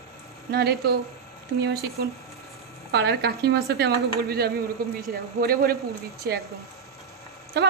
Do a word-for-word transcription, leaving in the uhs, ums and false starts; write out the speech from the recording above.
নাহলে তো তুমি আমার সেই কোন পাড়ার কাকিমার সাথে আমাকে বলবে যে আমি ওরকম দিয়েছি। দেখো ভরে ভরে পুর দিচ্ছি একদম। তবে।